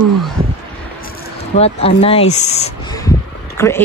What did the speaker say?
What a nice creation.